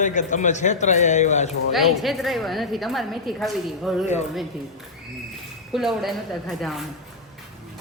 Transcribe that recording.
કે તમે છેતરાઈ આવ્યા છો. કઈ છેતરાવ્યા નથી, તમારે મેથી ખાવી હતી, હળવે મેથી ફુલવડા નતા ખાધા અમે.